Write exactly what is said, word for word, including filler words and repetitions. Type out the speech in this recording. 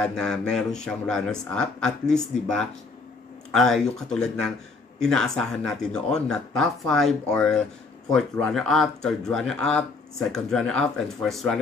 Na meron siyang runners-up. At least, di ba, ay uh, yung katulad ng inaasahan natin noon na top five or fourth runner-up, third runner-up, second runner-up, and first runner.